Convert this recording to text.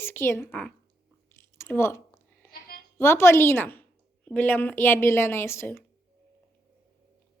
Скін. А. Во. Во Поліна. Я біля неї стою.